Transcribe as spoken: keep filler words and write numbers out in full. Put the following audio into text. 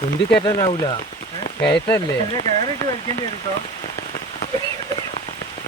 ഉന്തി കയറ്റാനാവൂല, കയറ്റല്ലേ. കയറിയിട്ട് വലിക്കേണ്ടി വരും കേട്ടോ.